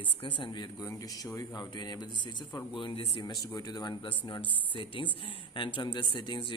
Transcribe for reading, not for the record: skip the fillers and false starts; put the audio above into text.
Discuss and we are going to show you how to enable this feature. For going this, you must go to the OnePlus Nord settings, and from the settings you